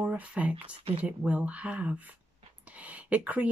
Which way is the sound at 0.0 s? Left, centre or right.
Right.